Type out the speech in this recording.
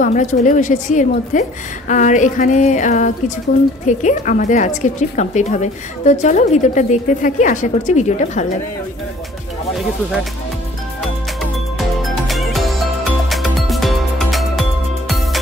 আমরা চলেও এসেছি এর মধ্যে, আর এখানে কিছুক্ষণ থেকে আমাদের আজকের ট্রিপ কমপ্লিট হবে। তো চলো ভিতরটা দেখতে থাকি, আশা করছি ভিডিওটা ভালো লাগবে।